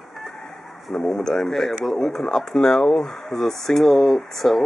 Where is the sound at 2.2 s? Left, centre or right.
Centre.